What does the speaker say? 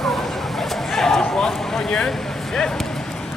Wyszła, spokojnie.